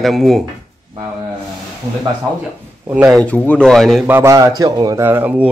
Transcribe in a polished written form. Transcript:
Ta mua. Không lấy 36 triệu. Con này chú cứ đòi này 33 triệu người ta đã mua.